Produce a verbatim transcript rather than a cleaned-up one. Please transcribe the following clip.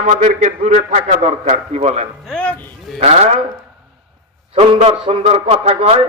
আমাদেরকে দূরে থাকা দরকার, কি বলেন? হ্যাঁ, সুন্দর সুন্দর কথা কয়।